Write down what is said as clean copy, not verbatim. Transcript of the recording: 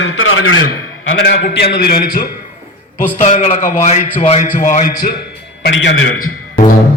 ഉത്തരം അറിഞ്ഞൂടെയെന്നു. അങ്ങനെ ആ കുട്ടി അന്ന് തീരുമാനിച്ചു, പുസ്തകങ്ങളൊക്കെ വായിച്ച് വായിച്ച് വായിച്ച് പഠിക്കാൻ തീരുമാനിച്ചു.